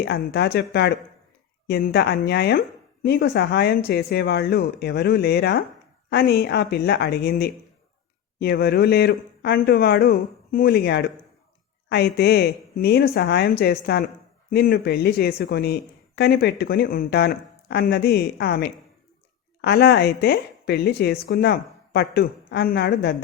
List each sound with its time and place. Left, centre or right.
0.0 s a woman's voice: left